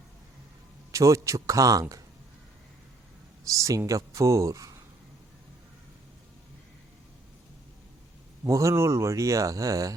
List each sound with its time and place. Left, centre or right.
0.9 s speech: right
3.4 s speech: right
8.4 s speech: right